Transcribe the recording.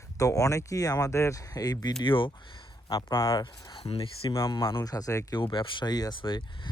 তো অনেকেই আমাদের এই ভিডিও আপনার ম্যাক্সিমাম মানুষ আছে, কেউ ব্যবসায়ী আছে।